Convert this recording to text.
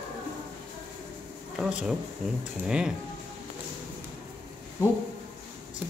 잘랐어요? 오, 되네. 오?